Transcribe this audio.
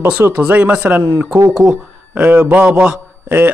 بسيطة زي مثلا كوكو، بابا.